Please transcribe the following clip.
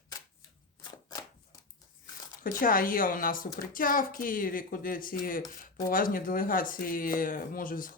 Хоча є у нас укриття в Києві, куди ці поважні делегації можуть.